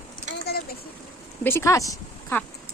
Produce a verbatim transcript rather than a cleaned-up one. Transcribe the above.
আমি বেশি বেশি খাস, খা।